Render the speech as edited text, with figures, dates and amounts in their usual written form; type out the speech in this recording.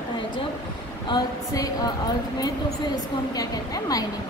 है जब अर्थ से अर्थ में, तो फिर इसको हम क्या कहते हैं? माइनिंग।